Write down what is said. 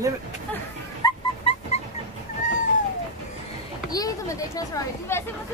यही तो मैं देखना चाह रही थी। वैसे मुझे।